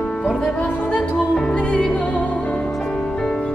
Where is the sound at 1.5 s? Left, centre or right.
Left.